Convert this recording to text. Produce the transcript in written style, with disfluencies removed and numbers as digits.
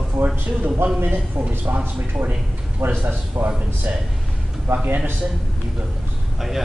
Forward to the 1 minute for response and retorting what has thus far been said. Rocky Anderson, you go first. Yeah.